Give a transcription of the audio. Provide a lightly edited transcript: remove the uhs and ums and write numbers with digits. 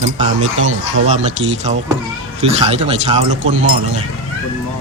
น้ำปลาไม่ต้อง เพราะว่าเมื่อกี้เขาคือขายตั้งแต่เช้าแล้วก้นหม้อแล้วไง ก้นหม้อ.